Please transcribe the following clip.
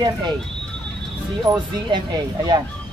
COZMA. Ayan.